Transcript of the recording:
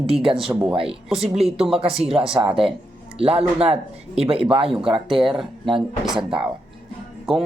Paninindigan sa buhay. Posible ito makasira sa atin, lalo na't iba-iba yung karakter ng isang tao. Kung